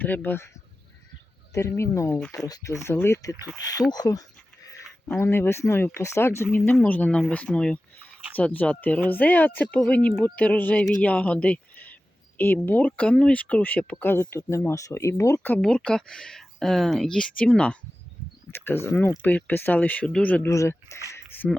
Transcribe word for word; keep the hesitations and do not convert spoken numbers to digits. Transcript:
Треба терміново просто залити, тут сухо. А вони весною посаджені. Не можна нам весною саджати розеа, це повинні бути рожеві ягоди. І бурка, ну і ж кажу, ще показувати тут нема що. І бурка, бурка е, їстівна. Ну, писали, що дуже-дуже.